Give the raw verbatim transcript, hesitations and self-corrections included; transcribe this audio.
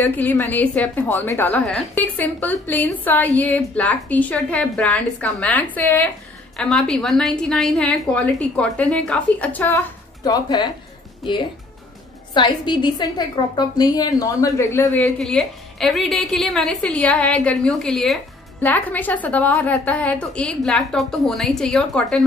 के लिए मैंने इसे अपने हॉल में डाला है। एक सिंपल प्लेन सा ये black T shirt है, ब्रांड इसका मैक्स है, M R P one ninety nine है, क्वालिटी कॉटन है, काफी अच्छा टॉप है ये। साइज भी डिसेंट है, क्रॉप टॉप नहीं है, normal regular wear के लिए, एवरीडे के लिए मैंने इसे लिया है। गर्मियों के लिए ब्लैक हमेशा सदाबहार रहता है, तो एक ब्लैक टॉप तो होना ही चाहिए और कॉटन।